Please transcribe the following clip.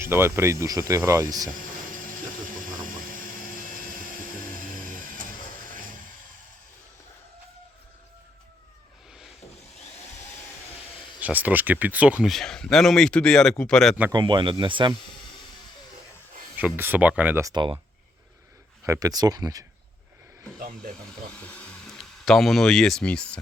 Давай прийду, що ти граєшся. Зараз трошки підсохнуть. Наверно, ми їх туди, Ярик, уперед на комбайн однесем, щоб собака не достала. Хай підсохнуть. Там де там трактор стоїть. Там воно є місце.